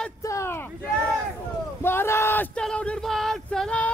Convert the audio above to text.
Maharashtra Navnirman Sena.